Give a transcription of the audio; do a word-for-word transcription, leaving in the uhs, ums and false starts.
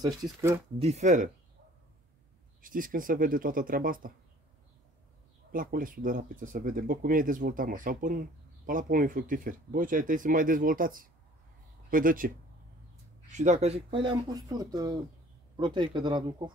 Să știți că diferă. Știți când se vede toată treaba asta? La culesul de rapiță se vede, bă, cum e dezvoltat, mă, sau până pe la pomii fructiferi. Bă, ce ai tăi sunt mai dezvoltați. Păi de ce? Și dacă zic, păi le-am pus turtă proteică de la Dulcof.